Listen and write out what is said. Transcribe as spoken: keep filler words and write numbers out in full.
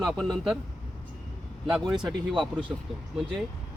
आपण नंतर लागवडीसाठी ही वापरू शकतो. म्हणजे.